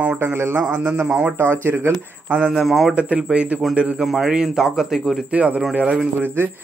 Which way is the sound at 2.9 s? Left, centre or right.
Right.